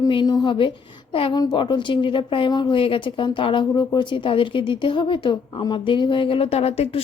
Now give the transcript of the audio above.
Menu হবে। তো এখন পটল চিংড়িটা প্রায় আমার হয়ে গেছে, কারণ তাড়াহুড়ো করছি, তাদেরকে দিতে হবে তো, আমার দেরি হয়ে গেল, তারা তো একটু।